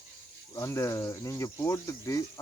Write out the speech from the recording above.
அந்த நீங்கள் போட்டுட்டு.